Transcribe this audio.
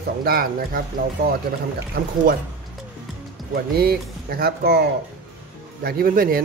สองด้านนะครับ เราก็จะมาทำขวดนี้นะครับ ก็ อย่างที่เพื่อนๆเห็น